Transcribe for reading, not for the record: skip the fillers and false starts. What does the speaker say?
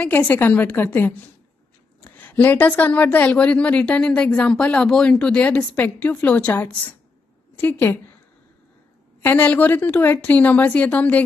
कैसे कन्वर्ट करते हैं। Let us convert the algorithm written in the example above into their respective flow charts. ठीक है, an algorithm to add three numbers, ये तो हम देख।